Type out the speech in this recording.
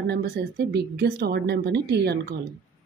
Numbers వేస్తే biggest add నెంబర్ని tea అనుకోవాలి.